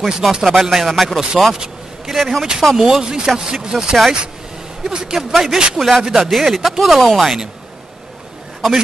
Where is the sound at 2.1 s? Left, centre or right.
Centre.